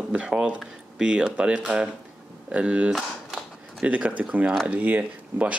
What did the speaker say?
بالحوض بالطريقة اللي ذكرت لكم إياها، اللي هي مباشرة.